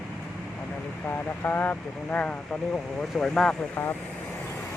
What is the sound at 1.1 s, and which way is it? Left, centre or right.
Speech, left.